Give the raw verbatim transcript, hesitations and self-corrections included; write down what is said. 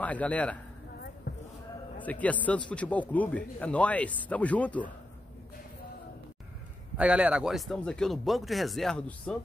Mais, galera. Isso aqui é Santos Futebol Clube. É nóis, tamo junto. Aí, galera, agora estamos aqui no banco de reserva do Santos.